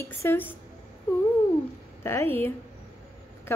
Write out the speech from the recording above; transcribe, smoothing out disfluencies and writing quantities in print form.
Pixels. Tá aí. Fica